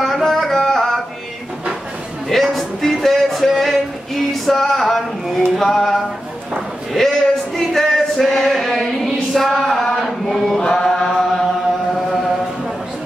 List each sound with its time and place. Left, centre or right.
0.0 s music: centre
0.6 s a sound: centre
2.5 s music: centre
5.6 s a sound: centre
10.0 s chant: centre
10.6 s chant: centre